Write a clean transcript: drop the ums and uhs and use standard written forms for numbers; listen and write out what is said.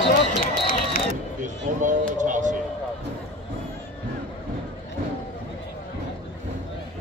Is Omar Otasi.